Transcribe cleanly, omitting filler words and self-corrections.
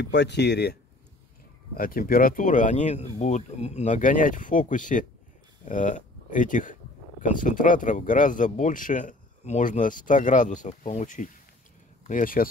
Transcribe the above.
Потери. А температуры они будут нагонять в фокусе этих концентраторов гораздо больше, можно 100 градусов получить. Но я сейчас